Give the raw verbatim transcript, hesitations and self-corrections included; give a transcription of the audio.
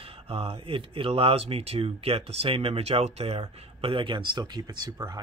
Uh, it, it allows me to get the same image out there, but again, still keep it super high.